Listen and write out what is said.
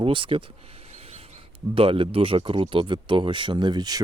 Хрускіт. Далі дуже круто від того, що не відчувається.